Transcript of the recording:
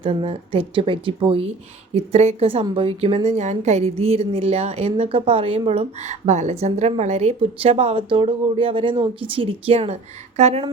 നിന്ന് തെറ്റ് പറ്റിപ്പോയി, ഇത്രയൊക്കെ സംഭവിക്കുമെന്ന് ഞാൻ കരുതിയിരുന്നില്ല എന്നൊക്കെ പറയുമ്പോഴും ബാലചന്ദ്രൻ വളരെ പുച്ഛഭാവത്തോടു കൂടി അവരെ നോക്കി ചിരിക്കുകയാണ്. കാരണം.